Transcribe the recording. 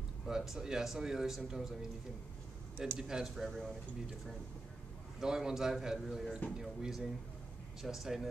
But so, yeah, some of the other symptoms, I mean, it depends for everyone. It can be different. The only ones I've had really are, wheezing, chest tightness.